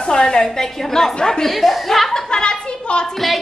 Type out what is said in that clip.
That's all I know. Thank you. Have a nice night. Not rubbish. We have to plan our tea party, ladies.